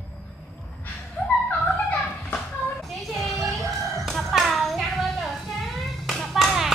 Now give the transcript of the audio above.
ជីជី មកបើ ចាមើលទៅចា មកបើ។